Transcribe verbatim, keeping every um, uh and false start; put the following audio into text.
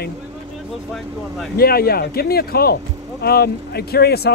We'll find you online. Yeah, yeah. Give me a call. Um, I'm curious how.